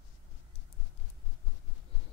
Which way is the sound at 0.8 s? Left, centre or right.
Left.